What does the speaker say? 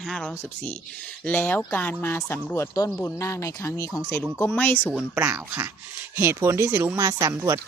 2564 แล้วการมาสำรวจต้นบุญนาคในครั้งนี้ของเสลุงก็ไม่สูญเปล่าค่ะ เหตุผลที่เสลุงมาสำรวจ